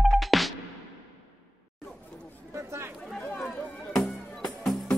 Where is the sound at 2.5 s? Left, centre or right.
Right.